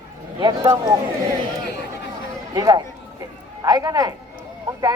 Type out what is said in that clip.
एकदम ओके. ठीक आहे, आहे का नाही? मग त्या.